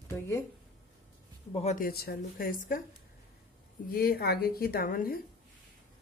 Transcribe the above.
तो ये बहुत ही अच्छा लुक है इसका। ये आगे की दामन है।